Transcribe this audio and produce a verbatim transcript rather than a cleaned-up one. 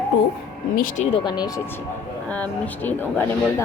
Two মিষ্টির দোকানে এসেছি। মিষ্টির দোকানে বলতে।